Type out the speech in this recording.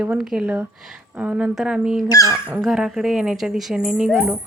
जेवण केलं. नंतर आम्ही घराकडे येण्याच्या दिशेने निघालो.